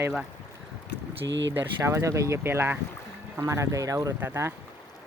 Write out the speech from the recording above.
એવા જે દર્શાવે છે કે અહીંયા પહેલાં અમારા ગૈરાઓ રહેતા હતા.